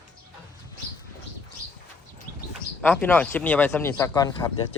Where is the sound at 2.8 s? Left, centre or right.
Centre.